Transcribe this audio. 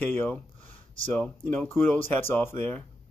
KO. So, you know, kudos, hats off there.